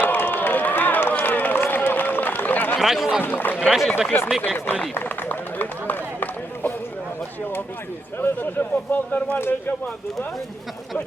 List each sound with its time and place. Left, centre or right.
0.0 s run: left
2.7 s speech: centre
3.2 s a man's voice: left
3.6 s speech: centre
4.1 s a man's voice: left
4.9 s run: left
8.2 s a man's voice: left